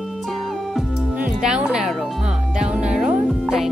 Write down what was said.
Down arrow, ହଁ, down arrow.